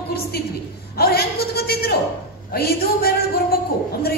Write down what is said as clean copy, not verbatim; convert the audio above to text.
ಕೂರಿಸ್ತಿದ್ವಿ. ಅವ್ರು ಹೆಂಗ್ ಕೂತ್ಕೋತಿದ್ರು? ಐದು ಬೆರಳು ಬರ್ಬೇಕು ಅಂದ್ರೆ.